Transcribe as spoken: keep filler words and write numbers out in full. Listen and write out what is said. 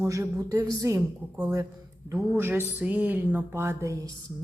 Може бути взимку, коли дуже сильно падає сніг.